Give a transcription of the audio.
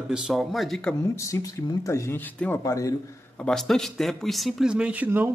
Pessoal, uma dica muito simples que muita gente tem o aparelho há bastante tempo e simplesmente não